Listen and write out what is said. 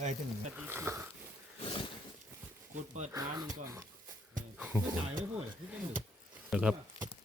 ขุดเปิดน้ำมันก่อน นะครับ